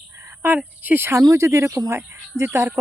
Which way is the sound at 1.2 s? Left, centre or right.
Right.